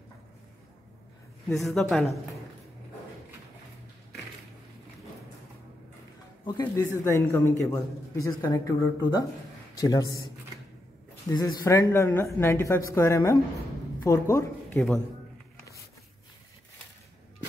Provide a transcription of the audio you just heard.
This is the panel. Okay, this is the incoming cable which is connected to the chillers. This is front 95 square mm 4 core cable.